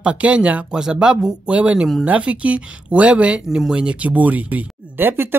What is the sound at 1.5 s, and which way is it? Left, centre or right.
Speech, right.